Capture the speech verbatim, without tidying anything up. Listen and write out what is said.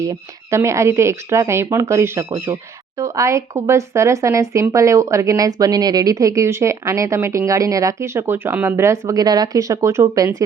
તમે આ રીતે એક્સ્ટ્રા કંઈ પણ કરી શકો છો. તો આ એક ખૂબ જ સરસ અને સિમ્પલ એવું ઓર્ગેનાઇઝ બનીને રેડી થઈ ગયું છે. આને તમે ટીંગાડીને રાખી શકો છો, આમાં બ્રશ વગેરે રાખી શકો છો, પેન્સિલ.